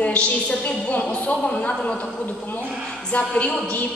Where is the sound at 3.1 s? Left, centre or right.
Left.